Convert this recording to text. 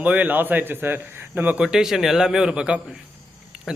ரொம்பவே லாஸ் ஆயிடுச்சு சார். நம்ம கொட்டேஷன் எல்லாமே ஒரு பக்கம்.